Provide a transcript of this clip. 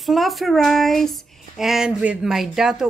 Fluffy rice and with my Datu